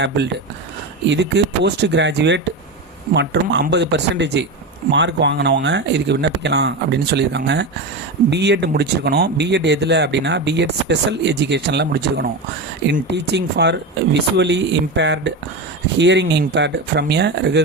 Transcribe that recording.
Abled. இதுக்கு post graduate மற்றும் 50% mark வாங்கினவங்க இதுக்கு விண்ணப்பிக்கலாம் அப்படின்னு சொல்லியிருக்காங்க. பிஎட் முடிச்சிருக்கணும். பிஎட் எதில் அப்படின்னா பிஎட் ஸ்பெஷல் எஜுகேஷனில் முடிச்சிருக்கணும். In teaching for visually impaired, hearing impaired from a.